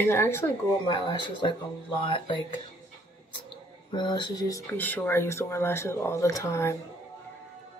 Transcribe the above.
And I actually grew up my lashes like a lot. Like, my lashes used to be short. I used to wear lashes all the time.